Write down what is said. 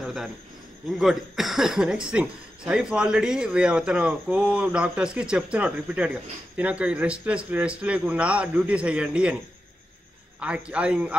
దాన్ని. ఇంకోటి next thing, Saif already తన కో డాక్టర్స్కి చెప్తున్నాడు రిపీటెడ్గా, తినక రెస్ట్ లేకుండా డ్యూటీస్ అయ్యండి అని.